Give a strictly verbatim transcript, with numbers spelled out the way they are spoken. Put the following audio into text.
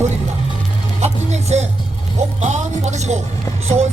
입니다. 박진년 새해 복 많이 받으시고 소원.